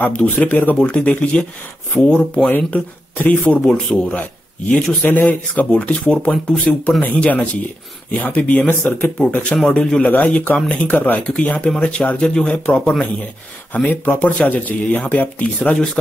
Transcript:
आप दूसरे पेयर का वोल्टेज देख लीजिए, 4.34 वोल्ट शो हो रहा है। ये जो सेल है इसका वोल्टेज 4.2 से ऊपर नहीं जाना चाहिए। यहाँ पे BMS circuit protection module जो लगा है ये काम नहीं कर रहा है, क्योंकि यहाँ पे हमारा चार्जर जो है प्रॉपर नहीं है, हमें प्रॉपर चार्जर चाहिए। यहाँ पे आप तीसरा जो इसका